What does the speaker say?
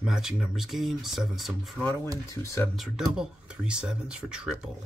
Matching numbers game, 7 symbol for an auto win, 2 sevens for double, 3 sevens for triple.